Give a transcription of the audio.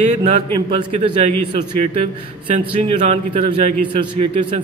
ये nerve impulse किधर जाएगी? Associative sensory neuron की तरफ जाएगी। एसोसिएटिव।